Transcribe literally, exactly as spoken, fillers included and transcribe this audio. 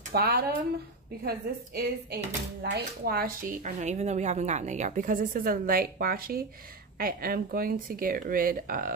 Bottom, because this is a light washi, I know even though we haven't gotten there yet, because this is a light washi, I am going to get rid of.